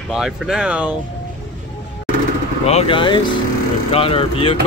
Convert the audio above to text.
Bye for now. Well, guys, we've got our vehicle.